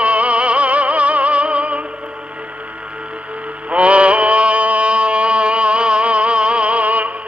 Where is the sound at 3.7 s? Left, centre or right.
Right.